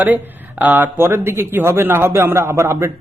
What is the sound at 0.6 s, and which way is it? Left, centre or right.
A man's voice, right.